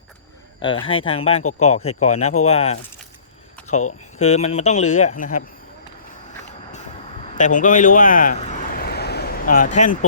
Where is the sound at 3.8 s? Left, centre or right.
Left.